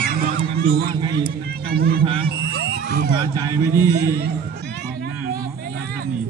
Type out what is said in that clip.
บอลกันอยู่ว่าไงเจ้าภูผา ภูผาใจไปที่ กองหน้าเนาะราชธานี